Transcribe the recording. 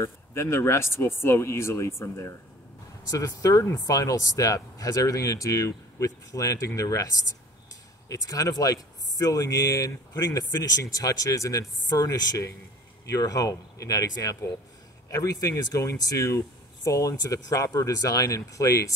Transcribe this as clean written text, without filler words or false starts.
Then the rest will flow easily from there. So the third and final step has everything to do with planting the rest. It's kind of like filling in, putting the finishing touches, and then furnishing your home in that example. Everything is going to fall into the proper design and place.